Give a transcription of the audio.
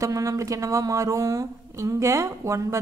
நம்மளுக்கு என்னவா மாறும்? இங்கே 9.